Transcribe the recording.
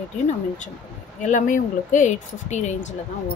ரேட்டையும் நான் மென்ஷன் பண்ணுறேன். எல்லாமே உங்களுக்கு 850 ரேஞ்சில் தான் வரும்.